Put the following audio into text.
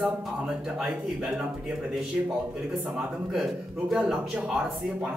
අහමද්ට අයිති වැල්ලම්පිටිය ප්‍රදේශයේ පෞද්ගලික සමාගමක රුපියල් ලක්ෂ 450.